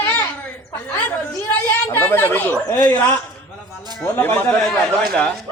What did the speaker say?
అర్థమైందా మీకు? ఏయ్ రా. ఫోన్లో పైసలు ఏం మాట్లాడుతున్నా అర్థమైందా?